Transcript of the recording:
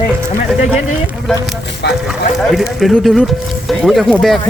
ทำไมใจเย็นใจเย็น เดี๋ยวรุดเดี๋ยวรุดโอ้ยแต่หัวแบก